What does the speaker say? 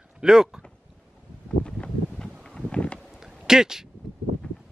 Люк. Кетч.